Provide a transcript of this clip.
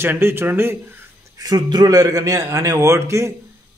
అండి. చూడండి, శూద్రులెరగని అనే వర్డ్కి.